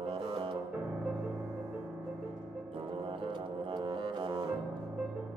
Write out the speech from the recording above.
(no speech)